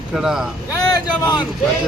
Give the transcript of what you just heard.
ఇక్కడ.